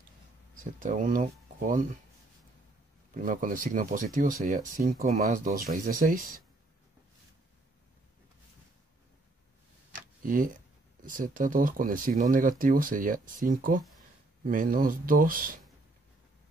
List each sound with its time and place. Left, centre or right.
0.7 s speech: right
3.2 s speech: right
9.9 s tick-tock: right
11.1 s speech: right